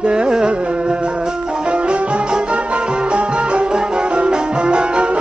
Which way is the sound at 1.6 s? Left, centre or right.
Right.